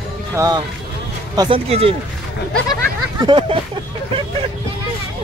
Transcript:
हाँ, पसंद कीजिए।